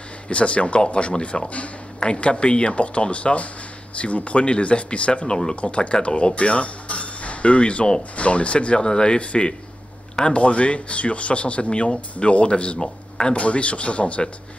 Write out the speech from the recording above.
Et ça, c'est encore vachement différent. Un KPI important de ça, si vous prenez les FP7 dans le contrat cadre européen, eux, ils ont, dans les 7 dernières années, fait un brevet sur 67 millions d'euros d'investissement. Un brevet sur 67.